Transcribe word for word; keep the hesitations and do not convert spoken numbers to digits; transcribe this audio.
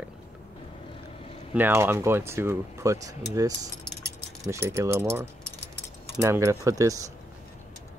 Now I'm going to put this, let me shake it a little more. Now I'm gonna put this.